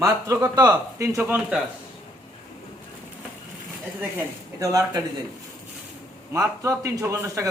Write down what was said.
মাত্র কত? 350। এই যে দেখেন, এটা হলো আরেকটা ডিজাইন, মাত্র 350 টাকা।